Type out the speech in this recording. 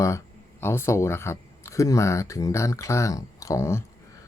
เอาโซนะครับ ขึ้นมาถึงด้านข้างของ